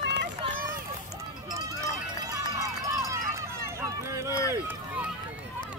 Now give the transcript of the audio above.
Bailey.